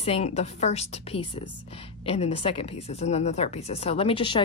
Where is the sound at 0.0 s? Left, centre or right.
Centre.